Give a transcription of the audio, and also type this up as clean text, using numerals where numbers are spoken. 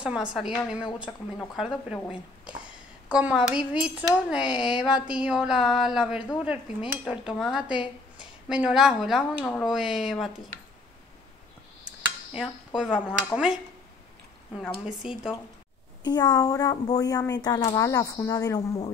Me ha salido, a mí me gusta con menos caldo, pero bueno. Como habéis visto, le he batido la verdura, el pimiento, el tomate, menos el ajo no lo he batido. Ya, pues vamos a comer. Venga, un besito. Y ahora voy a meter a lavar la funda de los móviles.